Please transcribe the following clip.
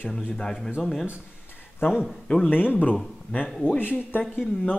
Anos de idade mais ou menos. Então, eu lembro, né, hoje até que não.